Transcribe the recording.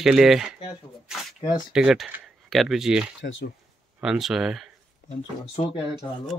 के लिए cash ticket क्या रुपये चाहिए? 600। 500 है। 500 100 क्या करा लो।